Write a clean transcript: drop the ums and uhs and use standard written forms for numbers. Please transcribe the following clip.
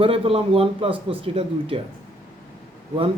এবারে পেলাম one plus cos theta দুইটা, ওয়ান।